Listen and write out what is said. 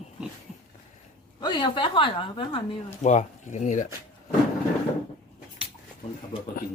โอ้ย กาแฟฮ้อนเหรอ กาแฟฮ้อนมีไหม บ่ กินกันนี่แหละ คนขับรถก็กิน